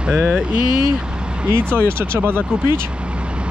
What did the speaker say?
I co jeszcze trzeba zakupić?